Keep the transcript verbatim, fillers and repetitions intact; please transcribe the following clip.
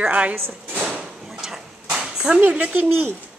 Your eyes. One more time. Come here, look at me.